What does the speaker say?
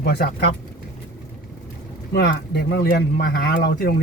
ปสรรคครับ เมื่อเด็กนักเรียนมาหาเราที่โรงเรียน